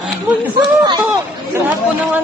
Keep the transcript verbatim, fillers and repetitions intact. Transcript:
Bunso! Lahat po ng